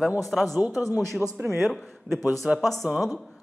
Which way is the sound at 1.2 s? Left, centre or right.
Right.